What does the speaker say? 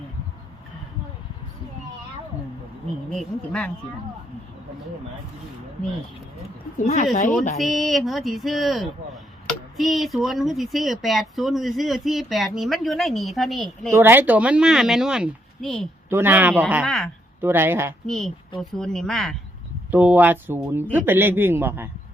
นี่เลขมันสิมาจั่งซี้บัดนี้ นี่ สิมา ซื้อ ใส่ 04 เหรอสิซื้อ 40 หรือสิซื้อ 80 หรือสิซื้อ 48 นี่มันอยู่ในนี่เท่านี้เลข ตัวใดตัวมันมาแม่นวล นี่ ตัวหน้าบ่ค่ะ มา ตัวใดค่ะ นี่ตัว 0 นี่มา ตัว 0 คือเป็นเลขวิ่งบ่ค่ะ